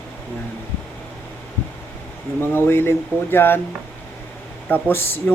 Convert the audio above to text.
Yan. Yung mga willing po dyan. Tapos yung